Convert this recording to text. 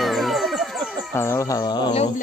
Hello, hello.